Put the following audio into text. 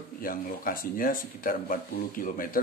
yang lokasinya sekitar 40 km